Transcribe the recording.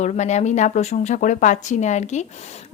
মানে আমি না প্রশংসা করে পাচ্ছি না আর কি।